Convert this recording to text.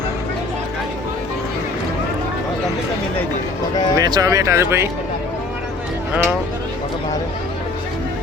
વેચવા બેઠા છે ભાઈ. હા.